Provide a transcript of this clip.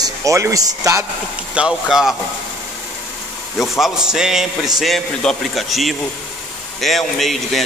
Olha o estado que tá o carro. Eu falo sempre, sempre do aplicativo. É um meio de ganhar.